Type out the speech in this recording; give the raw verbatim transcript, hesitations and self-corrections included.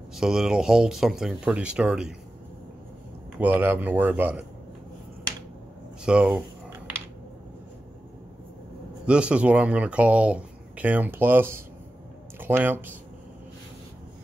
So that it'll hold something pretty sturdy without having to worry about it. So this is what I'm gonna call Cam Plus clamps.